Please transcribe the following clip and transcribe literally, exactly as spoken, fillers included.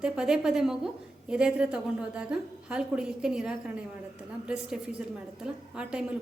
ಮತ್ತು ಪದೇ ಪದೇ ಮಗು ಎದೆ ಹತ್ರ ತೊಗೊಂಡು ಹೋದಾಗ ಹಾಲು ಕುಡಿಲಿಕ್ಕೆ ನಿರಾಕರಣೆ ಮಾಡುತ್ತಲ್ಲ, ಬ್ರೆಸ್ಟ್ ರೆಫ್ಯೂಸಲ್ ಮಾಡುತ್ತಲ್ಲ, ಆ ಟೈಮಲ್ಲಿ.